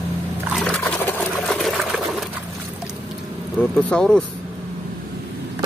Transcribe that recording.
Brontosaurus.